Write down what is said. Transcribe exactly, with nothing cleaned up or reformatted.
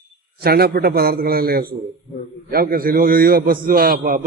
ಸಣ್ಣ ಪುಟ್ಟ ಪದಾರ್ಥಗಳೆಲ್ಲ ಏರ್ಸೋದು. ಯಾವ ಕೆಲಸ ಇಲ್ಲಿ ಹೋಗಿ ಇವಾಗ ಬಸ್.